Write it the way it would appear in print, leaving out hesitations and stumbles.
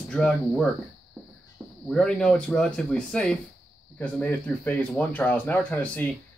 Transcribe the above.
drug work? We already know it's relatively safe because it made it through phase 1 trials. Now we're trying to see,